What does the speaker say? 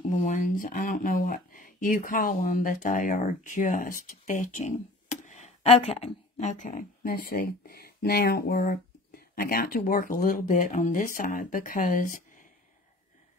Ones. I don't know what you call them, but they are just fetching. Okay, let's see. Now I got to work a little bit on this side because